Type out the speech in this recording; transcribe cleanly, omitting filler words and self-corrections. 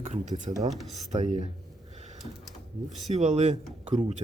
Крутиться, да? Стає. Ну, всі вали крутяться.